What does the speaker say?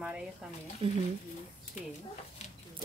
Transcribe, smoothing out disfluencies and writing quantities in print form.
Ellos también. Sí.